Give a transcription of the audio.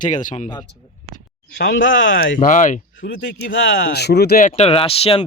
ঠিক আছে শাওন ভাই। আচ্ছা। শাওন ভাই, ভাই শুরুতেই কি ভাই? শুরুতে একটা রাশিয়ান।